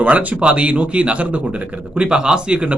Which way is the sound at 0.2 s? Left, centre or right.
Right.